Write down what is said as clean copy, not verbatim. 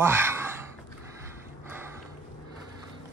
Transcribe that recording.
Wow.